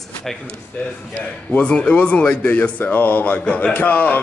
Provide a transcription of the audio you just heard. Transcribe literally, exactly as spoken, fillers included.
Taking the stairs again. Wasn't it wasn't leg day yesterday. Oh my god. Come.